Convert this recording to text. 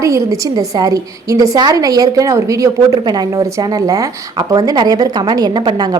இருந்துச்சு இந்த saree. இந்த saree நான் ஏற்கனவே ஒரு வீடியோ போட்டிருப்பேன் நான் இன்னொரு சேனலில். அப்போ வந்து நிறைய பேர் கமெண்ட் என்ன பண்ணாங்க.